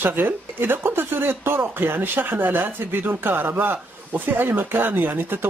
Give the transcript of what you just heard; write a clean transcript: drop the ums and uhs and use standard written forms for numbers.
إذا كنت تريد طرق يعني شحن الهاتف بدون كهرباء وفي أي مكان يعني.